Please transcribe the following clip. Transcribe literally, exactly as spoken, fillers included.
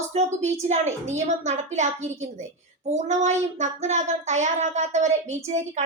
റോസ്റ്റോക്ക് ബീച്ചിലാണ് നിയമം നടപ്പിലാക്കിയിരിക്കുന്നത്. പൂർണ്ണമായും നഗ്നരാകാൻ തയ്യാറാകാത്തവരെ ബീച്ചിലേക്ക്.